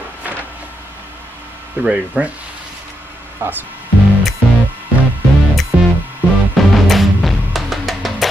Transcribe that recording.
They're ready to print. Awesome.